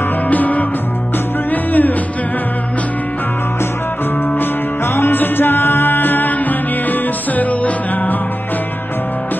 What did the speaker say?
Drifting. Comes a time when you settle down.